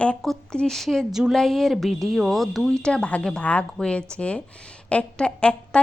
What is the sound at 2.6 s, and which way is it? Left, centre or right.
A woman's voice, centre.